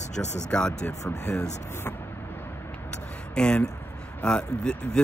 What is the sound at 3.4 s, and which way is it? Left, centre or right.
Speech, centre.